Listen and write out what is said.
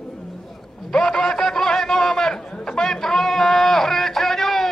122 номер Дмитро Гречанюк.